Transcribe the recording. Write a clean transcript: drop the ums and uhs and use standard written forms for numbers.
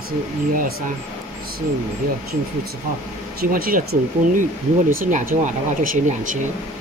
是123456进去之后，激光器的总功率，如果你是2000瓦的话，就写2000。